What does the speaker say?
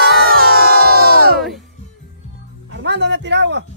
Armando, ¿dónde tira agua?